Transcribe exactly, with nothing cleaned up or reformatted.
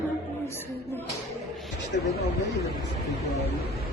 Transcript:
İşte beni almaya gelir misin peki abi?